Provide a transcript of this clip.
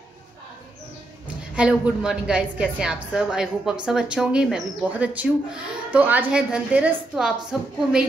Hello good morning guys, कैसे हैं आप सब? I hope आप सब अच्छे होंगे। मैं भी बहुत अच्छी हूँ। तो आज है धनतेरस, तो आप सबको मेरी